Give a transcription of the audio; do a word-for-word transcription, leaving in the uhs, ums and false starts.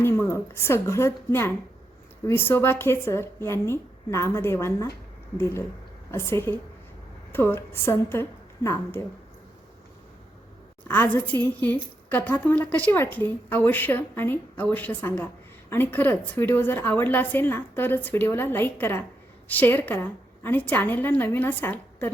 आणि मग सगळं ज्ञान विसोबा खेचर यांनी नामदेवांना दिलं. असे हे थोर संत नामदेव. आजची ही कथा तुम्हाला कशी वाटली अवश्य आणि अवश्य सांगा. आणि खरंच व्हिडिओ जर आवडला असेल ना, तरच व्हिडिओला लाईक करा, शेअर करा आणि चॅनेलला नवीन असाल तर.